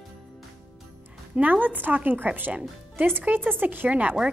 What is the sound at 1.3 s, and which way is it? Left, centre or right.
A woman's voice, right.